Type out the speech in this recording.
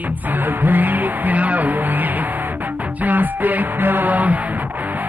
To break away, just ignore.